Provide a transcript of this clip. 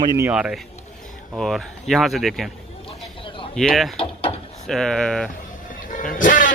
नहीं आ रहे। और यहाँ से देखें ये।